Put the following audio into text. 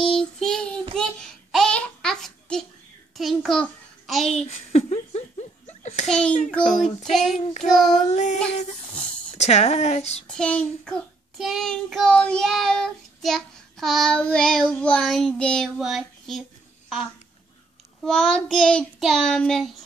C D E F G Tango A Tango Tango little چشم. Tango Tango yellow star, how I wonder what you are. Walk it down.